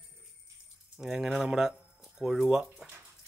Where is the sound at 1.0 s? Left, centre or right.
Centre.